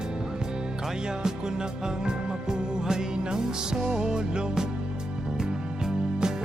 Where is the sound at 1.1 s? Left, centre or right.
Right.